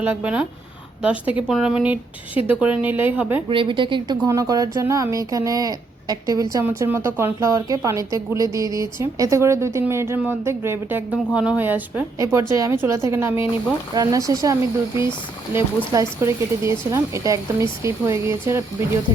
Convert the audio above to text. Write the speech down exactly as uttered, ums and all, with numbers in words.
লাগবে না, দশ থেকে পনেরো মিনিট সিদ্ধ করে নিলেই হবে। গ্রেভিটাকে একটু ঘন করার জন্য আমি এখানে এক টেবিল চামচের মতো কর্নফ্লাওয়ারকে পানিতে গুলে দিয়ে দিয়েছি। এতে করে দুই তিন মিনিটের মধ্যে গ্রেভিটা একদম ঘন হয়ে আসবে। এই পর্যায়ে আমি চুলা থেকে নামিয়ে নিব। রান্না শেষে আমি দুই পিস লেবু স্লাইস করে কেটে দিয়েছিলাম, এটা একদম স্কিপ হয়ে গিয়েছে ভিডিও থেকে।